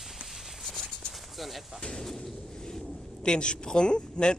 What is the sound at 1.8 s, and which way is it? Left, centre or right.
Speech, centre.